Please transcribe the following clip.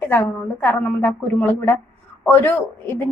ഇതാകുന്നുണ്ട്. കാരണം നമ്മുടെ ആ കുരുമുളക് ഇവിടെ ഒരു ഇതിന്റെ.